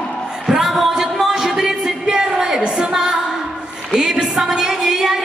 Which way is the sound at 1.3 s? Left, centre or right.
Centre.